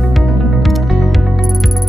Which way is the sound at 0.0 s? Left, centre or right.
Centre.